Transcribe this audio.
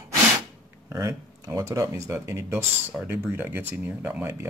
Alright, and what would happen is that any dust or debris that gets in here that might be